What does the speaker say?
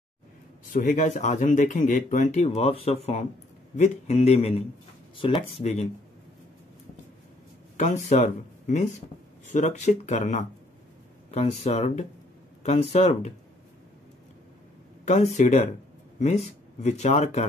So hey guys, आज हम देखेंगे 20 verbs of form with Hindi meaning. So let's begin. Conserve means सुरक्षित करना। Conserved, conserved. Consider means विचार करना।